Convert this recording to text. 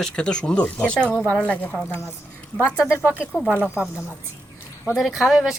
বেশ খেতে সুন্দর। খেতে খুব ভালো লাগে পাবদা মাছ, বাচ্চাদের পক্ষে খুব ভালো পাবদা মাছ, ওদের খাবে বেশ।